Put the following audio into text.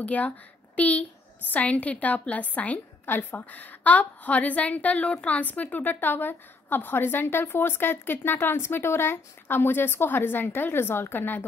गया T sine theta plus sine alpha. अब horizontal load transmit to the tower, अब horizontal force का कितना ट्रांसमिट हो रहा है, अब मुझे इसको हॉरिजॉन्टल रिजॉल्व करना है।